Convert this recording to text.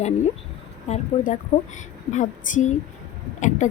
জানিও। তারপর দেখো ভাবছি একটা।